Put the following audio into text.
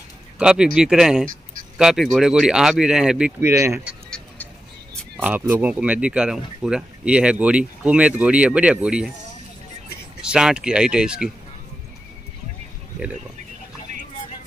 काफ़ी बिक रहे हैं, काफ़ी घोड़े घोड़ी आ भी रहे हैं, बिक भी रहे हैं। आप लोगों को मैं दिखा रहा हूँ पूरा। ये है घोड़ी, कुमेद घोड़ी है, बढ़िया घोड़ी है। 60 की हाइट है इसकी। ये देखो।